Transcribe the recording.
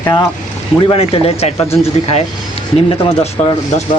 এটা মুড়ি বানাইতে হলে 4-5 জন যদি খায়, নিম্নতম 10-12।